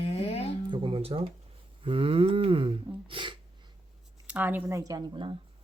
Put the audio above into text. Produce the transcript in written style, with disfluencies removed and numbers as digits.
요거 먼저. 아, 아니구나. 이게 아니구나.